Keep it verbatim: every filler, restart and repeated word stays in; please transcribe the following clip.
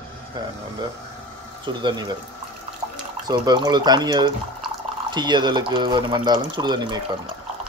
அந்த சுடு தண்ணி வரும். ஸோ இப்போ உங்களுக்கு தனியாக டீ அதலுக்கு வேணுமென்றாலும் சுடு தண்ணி மேக் பண்ணலாம்.